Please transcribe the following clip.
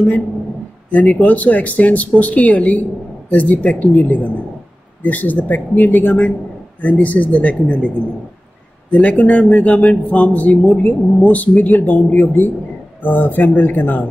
And it also extends posteriorly as the pectineal ligament. This is the pectineal ligament and this is the lacunar ligament. The lacunar ligament forms the most medial boundary of the femoral canal.